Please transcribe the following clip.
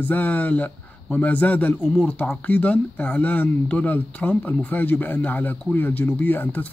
وما زاد الأمور تعقيدا إعلان دونالد ترامب المفاجئ بأن على كوريا الجنوبية أن تدفع.